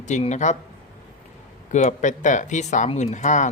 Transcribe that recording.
ริงๆนะครับ เกือบไปแตะที่ 35,000